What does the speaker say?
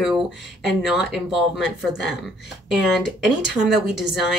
And not involvement for them. And anytime that we design